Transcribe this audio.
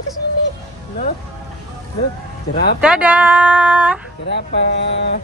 Loh, loh, jerapah. Dadah. Jerapah.